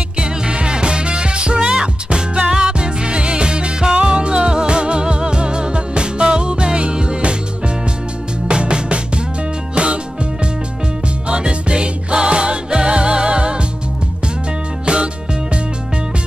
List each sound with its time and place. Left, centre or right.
0.2 s music: right
11.2 s music: right
14.9 s music: right